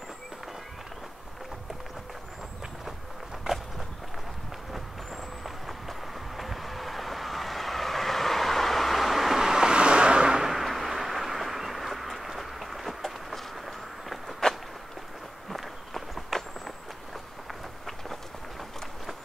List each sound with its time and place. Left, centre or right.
4.7 s vehicle: centre
9.3 s vehicle: centre
9.6 s vehicle: right
10.4 s vehicle: centre
14.4 s walk: left
15.5 s walk: centre